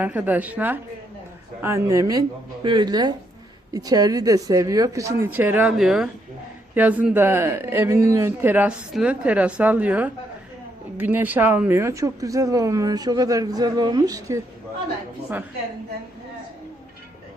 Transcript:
Arkadaşlar, annemin böyle içeri de seviyor. Kışın içeri alıyor. Yazın da evinin ön teraslı teras alıyor. Güneş almıyor. Çok güzel olmuş. O kadar güzel olmuş ki. Bak.